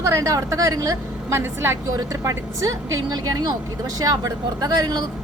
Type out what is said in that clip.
പറയേണ്ട അവിടുത്തെ കാര്യങ്ങൾ മനസ്സിലാക്കി ഓരോരുത്തർ പഠിച്ച് ഗെയിം കളിക്കുകയാണെങ്കിൽ ഓക്കെ. ഇത് പക്ഷേ അവിടെ പുറത്തെ കാര്യങ്ങൾ.